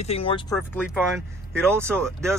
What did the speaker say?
Everything works perfectly fine. It also does.